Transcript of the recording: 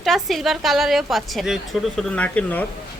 এটা সিলভার কালারেও পাচ্ছেন। যে ছোট ছোট নাকের নথ।